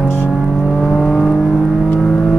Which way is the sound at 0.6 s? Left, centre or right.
Centre.